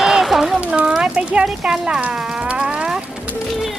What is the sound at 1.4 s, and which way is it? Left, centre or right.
Speech, centre.